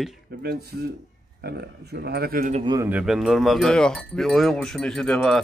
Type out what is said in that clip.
Ben sizi hani şöyle hareketini görün diye. Ben normalde Yok. bir oyun kuşunu iki defa.